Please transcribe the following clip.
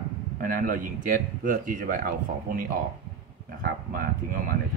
เพราะฉะนั้นเรายิงเจ็ตเพื่อที่จะไปเอาของพวกนี้ออกนะครับ มาทิ้งออกมาใน